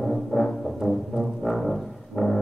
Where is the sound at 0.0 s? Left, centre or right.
Centre.